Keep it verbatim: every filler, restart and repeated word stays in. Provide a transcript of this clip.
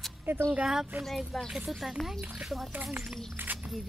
Katong gahapon ay ba? Kato tanan, katong ato ang gi, gi.